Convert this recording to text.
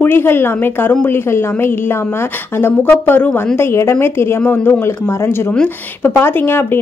குழிகள் எல்லாமே கரும்புள்ளிகள் எல்லாமே இல்லாமல் அந்த முகப்பரு வந்த இடமே தெரியாமல் வந்து உங்களுக்கு மறைஞ்சிரும். இப்போ பார்த்தீங்க.